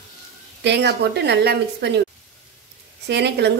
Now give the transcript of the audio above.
தேங்காய் போட்டு நல்லா மிக்ஸ் பண்ணி சேனைக்கிழங்கு.